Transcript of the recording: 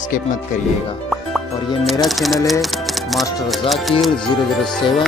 Skip मत करिएगा। और ये मेरा चैनल है मास्टर ज़ाकिर 007।